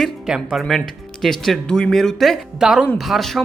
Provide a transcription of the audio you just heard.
Temperament. টেস্টের দুই মেরুতে দারুণ ভারসাম্য।